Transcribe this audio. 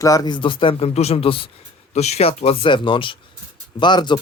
Szklarni z dostępem dużym do światła z zewnątrz. Bardzo.